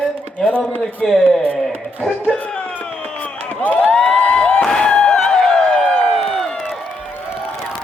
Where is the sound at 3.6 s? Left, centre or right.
Left.